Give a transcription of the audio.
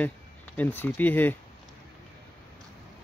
NCP है।